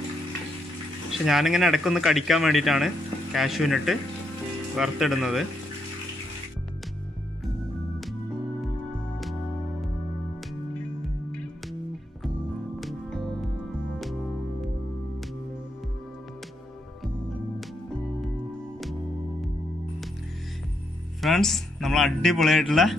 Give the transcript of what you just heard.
പക്ഷെ ഞാനിങ്ങനെ ഇടയ്ക്കൊന്ന് കടിക്കാൻ വേണ്ടിയിട്ടാണ് കാഷ്യൂ നട്ട് വറുത്തിടുന്നത്. ഫ്രണ്ട്സ്, നമ്മൾ അടിപൊളിയായിട്ടുള്ള